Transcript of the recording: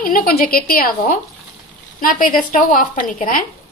இன்னும் கொஞ்சம் கெட்டியாகும். நான் இப்போ இதை ஸ்டவ் ஆஃப் பண்ணிக்கிறேன்.